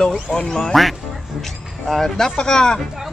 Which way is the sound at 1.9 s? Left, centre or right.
Centre.